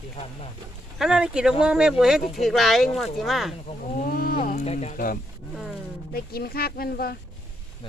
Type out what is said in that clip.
คันเราได้กินบักม่วงแม่บัวเฮ็ดสิถืกหลายงวดสิมา โอ้ ครับ อืม ได้กินคักแมันบ่